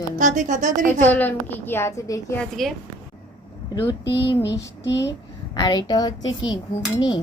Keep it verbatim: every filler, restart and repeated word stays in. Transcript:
তাড়াতাড়ি খা, তাড়াতাড়ি খা। চলুন কি কি আছে দেখি আজকে। রুটি, মিষ্টি, আর এটা হচ্ছে কি ঘুগনি।